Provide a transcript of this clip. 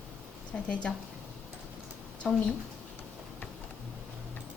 잘 되죠? 정리.